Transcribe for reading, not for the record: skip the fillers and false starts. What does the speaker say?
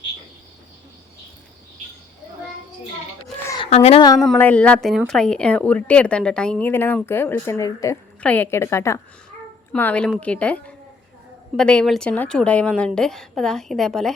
അങ്ങനെ ദാ നമ്മളെല്ലാത്തിനും ഫ്രൈ ഉരുട്ടിയെടുത്തിട്ടുണ്ട് കേട്ടോ. ഇനി ഇതിനെ നമുക്ക് വെളിച്ചെണ്ണയിലിട്ട് ഫ്രൈ ആക്കി എടുക്കാം കേട്ടോ, മാവിൽ മുക്കിയിട്ട്. അപ്പോൾ ദേ വെളിച്ചെണ്ണ ചൂടായി വന്നിട്ടുണ്ട്. അപ്പോൾ ദാ ഇതേപോലെ.